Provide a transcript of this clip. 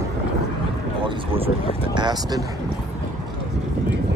All these boys right here, the Aston.